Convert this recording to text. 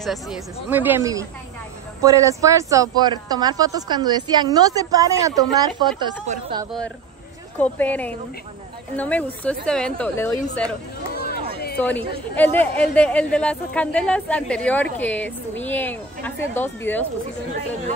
Así es, así. Muy bien, Vivi. Por el esfuerzo, por tomar fotos cuando decían: "No se paren a tomar fotos, por favor. Cooperen". No me gustó este evento, le doy un 0. Sorry. El de las candelas anterior que subí en hace dos videos, posiblemente tres videos.